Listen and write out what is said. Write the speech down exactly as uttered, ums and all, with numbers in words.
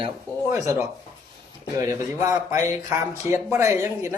โอ้ยสะดอก เออเดี๋ยวไปสิว่าไปข้ามเขตบ่ได้จังซี่นะ.